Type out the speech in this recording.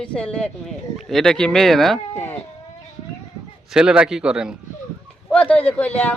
ছেলে এক মেয়ে। এটা কি মেয়ে না? হ্যাঁ। ছেলেরা কি করেন? ও তো ওই যে কইলাম।